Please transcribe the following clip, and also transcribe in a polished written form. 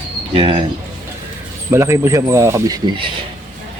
Yan. Malaki po siya, mga kabisnes.